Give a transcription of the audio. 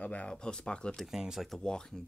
about post-apocalyptic things like The Walking